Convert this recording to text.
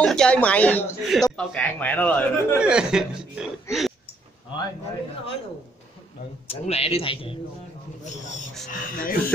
Muốn chơi mày. Tao cạn mẹ nó rồi. Thôi. Cũng lẹ đi thầy.